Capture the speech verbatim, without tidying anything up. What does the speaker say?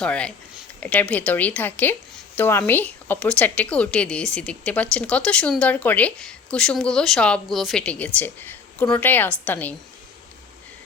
ছড়ায়, এটার ভেতরেই থাকে। তো আমি অপর সাইডটাকে উল্টে দিয়েছি, দেখতে পাচ্ছেন কত সুন্দর করে কুসুমগুলো সবগুলো ফেটে গেছে, কোনোটাই আস্থা নেই।